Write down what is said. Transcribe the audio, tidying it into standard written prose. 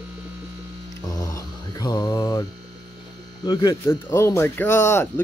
Oh my god. Look at the, oh my god.